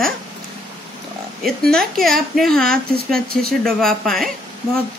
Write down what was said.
इतना कि अपने हाथ इसमें अच्छे से डुबा पाए, बहुत।